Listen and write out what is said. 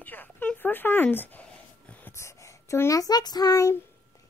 And for fans. Join us next time.